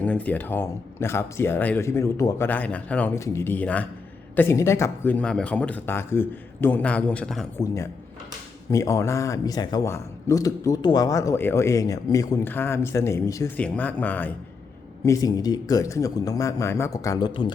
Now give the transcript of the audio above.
เงินเสียทองนะครับ เสียอะไรโดยที่ไม่รู้ตัวก็ได้นะ ถ้าลองนึกถึงดีๆนะ แต่สิ่งที่ได้กลับคืนมาหมายความว่า The Star คือดวงดาวดวงชะตาของคุณเนี่ย มีออร่า มีแสงสว่าง รู้สึกรู้ตัวว่าตัวเองเนี่ยมีคุณค่า มีเสน่ห์ มีชื่อเสียงมากมาย มีสิ่งดีๆเกิดขึ้นกับคุณต้องมากมาย มากกว่าการลดทุน